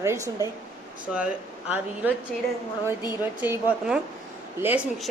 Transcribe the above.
Rails ఉంటాయి. So అవి ఈరోజు చేయడానికి మనమైతే ఈరోజు చేయబోతున్నాం లేస్ మిక్చర్.